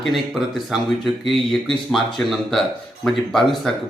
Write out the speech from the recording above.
आणखीन एक परत ते सांगू इच्छितो की 21 मार्च नंतर म्हणजे 22 तारखे.